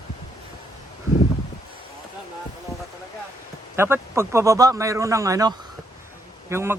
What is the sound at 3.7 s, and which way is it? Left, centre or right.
A man's voice, centre.